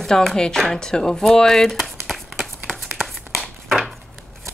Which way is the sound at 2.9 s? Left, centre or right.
Centre.